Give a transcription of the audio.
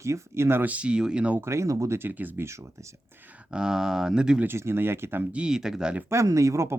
і на Росію, і на Україну буде тільки збільшуватися. Не дивлячись ні на які там дії і так далі. Впевнений, Європа.